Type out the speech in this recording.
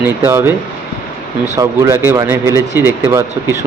নিতে হবে। আমি সবগুলো একে বানিয়ে ফেলেছি, দেখতে পাচ্ছ কি।